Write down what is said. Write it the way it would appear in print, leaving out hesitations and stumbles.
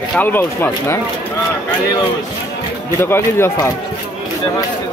কালবাউস মাছ না? দুটো কয় কেজি আছে?